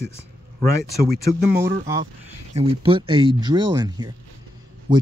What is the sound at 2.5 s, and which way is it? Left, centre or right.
Speech, centre.